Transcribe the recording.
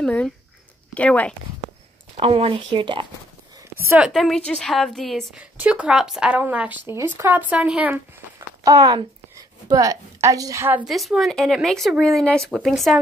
The moon. Get away. I want to hear that. So then we just have these two crops. I don't actually use crops on him. But I just have this one, and it makes a really nice whipping sound.